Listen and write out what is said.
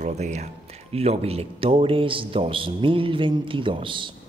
Rodea. Lobilectores 2022.